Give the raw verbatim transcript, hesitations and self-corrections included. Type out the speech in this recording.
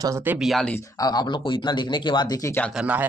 छः सत्ते बयालीस। अब आप लोग को इतना लिखने के बाद देखिए क्या करना है।